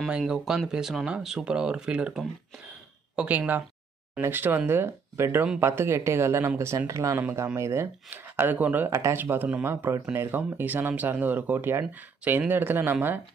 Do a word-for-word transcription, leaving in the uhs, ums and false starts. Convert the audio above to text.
நம்ம இங்கே உட்காந்து பேசணுன்னா சூப்பராக ஒரு ஃபீல் இருக்கும். ஓகேங்களா? நெக்ஸ்ட்டு வந்து பெட்ரூம் பத்துக்கு எட்டே காலில் நமக்கு சென்ட்ரலாக நமக்கு அமையுது. அதுக்கு ஒரு அட்டாச் பாத்ரூம் நம்ம ப்ரொவைட் பண்ணியிருக்கோம். ஈசானம் சார்ந்த ஒரு கோர்ட்யார்ட். ஸோ இந்த இடத்துல நம்ம